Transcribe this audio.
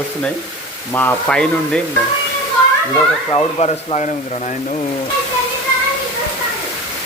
వస్తున్నాయి మా పైనుండి. ఇది ఒక క్లౌడ్ బరస్ట్ లాగానే ఉంది రా నాయన.